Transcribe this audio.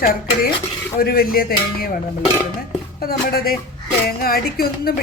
ശർക്കരയും ഒരു വലിയ തേങ്ങയുമാണ് നമ്മൾ എടുക്കുന്നത്. അപ്പം നമ്മുടെ തേങ്ങ അടിക്കൊന്നും.